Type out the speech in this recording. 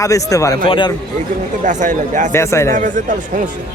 বেচতে পারে, পরে আর এই মতো বেচাই লাগবে। আজকে না বেচাই লাগবে। বেচে তাহলে সমস্যা।